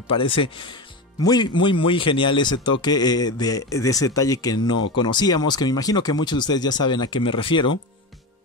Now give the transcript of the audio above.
Parece muy, muy, muy genial ese toque de ese detalle que no conocíamos, que me imagino que muchos de ustedes ya saben a qué me refiero.